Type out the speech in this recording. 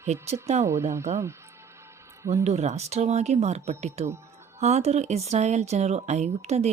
ಹೆಚ್ಚುತ್ತಾ ಹೋದಾಗ ಒಂದು ರಾಷ್ಟ್ರವಾಗಿ ಮಾರ್ಪಟ್ಟಿತು. ಆದರೂ ಇಸ್ರಾಯೇಲ್ ಜನರು ಐಗುಪ್ತ.